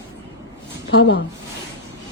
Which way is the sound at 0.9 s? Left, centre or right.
Left.